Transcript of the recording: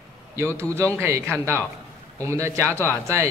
由图中可以看到，我们的夹爪在